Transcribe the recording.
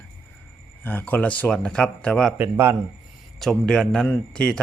คนละส่วนนะครับ แต่ว่าเป็นบ้าน ชมเดือนนั้นที่